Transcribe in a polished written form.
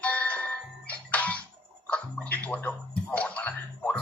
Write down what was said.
ก็ที่ตัวโหมดมันนะโหมด